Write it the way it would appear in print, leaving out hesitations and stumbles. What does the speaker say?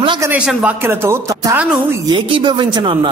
కమలా గణేశన్ వ్యాఖ్యలతో తాను ఏకీభవించనన్నారు.